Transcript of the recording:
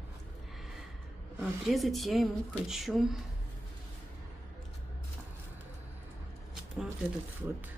Отрезать я ему хочу вот этот вот.